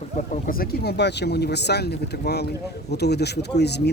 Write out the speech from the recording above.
Наприклад, про козаків ми бачимо універсальний, витривалий, готовий до швидкої зміни.